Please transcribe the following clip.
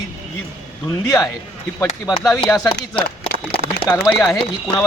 जी धुंदी आहे ही पट्टी बदलावी यासाठीच ही कारवाई आहे. ही कुणावर